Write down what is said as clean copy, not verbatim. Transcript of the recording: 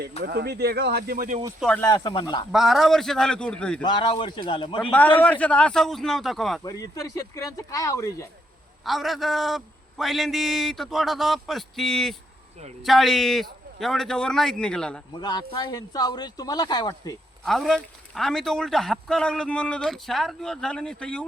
मग तुम्ही देगाव हद्दीमध्ये ऊस तोडलाय असं म्हणला. 12 वर्ष झालं तोडतो इथं. 12 वर्ष झालं. मग पण 12 वर्षात असा ऊस नव्हता कवा. बरं, इतर शेतकऱ्यांचं काय अवरेज आहे? आवरात पहिल्यांदी तर तोडाचा 35-40 एवढ्याच्या वर नाहीत निघाला. मग आता ह्यांचं अवरेज तुम्हाला काय वाटतंय? आवरेज आम्ही तर उलट हपका लागलो म्हणलो, तर 4 दिवस झाले नाही तर.